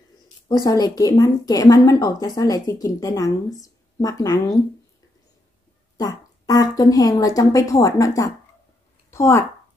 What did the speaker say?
โอ้ สาวแหล่แกะมันมันออกจ้ะ สาวแหล่สิกินแต่หนัง มักหนังจ้ะ ตากจนแห้งแล้วจั่งไปทอดเนาะจ้ะ ทอด